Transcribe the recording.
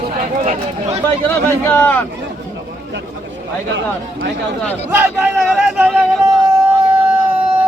পাইকার, পাইকার। 1000, 1000।